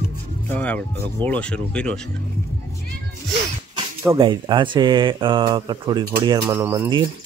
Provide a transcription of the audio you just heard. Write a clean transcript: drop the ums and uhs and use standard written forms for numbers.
તો હવે આપણે પાછો ગોળો શરૂ કર્યો છે. તો ગાઈઝ, આ છે કઠોડી ખોડિયારમાંનું મંદિર.